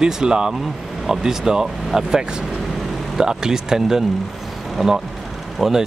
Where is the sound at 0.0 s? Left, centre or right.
Centre.